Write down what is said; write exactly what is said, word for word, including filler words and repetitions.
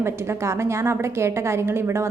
പറ്റില്ല. കാരണം ഞാൻ അവിടെ കേട്ട കാര്യങ്ങൾ ഇവിടെ.